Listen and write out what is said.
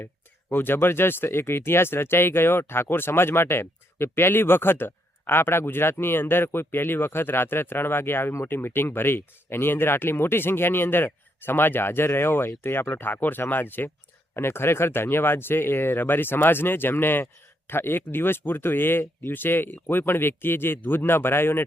બહુ જબરજસ્ત એક ઇતિહાસ રચાઈ ગયો ઠાકોર સમાજ માટે કે પહેલી વખત આ આપણા ગુજરાતની અંદર કોઈ પહેલી વખત રાત્રે 3 વાગે આવી મોટી મિટિંગ ભરી, એની અંદર આટલી મોટી સંખ્યાની અંદર સમાજ હાજર રહ્યો હોય તો એ આપણો ઠાકોર સમાજ છે. અને ખરેખર ધન્યવાદ છે એ રબારી સમાજને, જેમને એક દિવસ પૂરતું એ દિવસે કોઈ પણ વ્યક્તિએ જે દૂધ ના ભરાયું અને.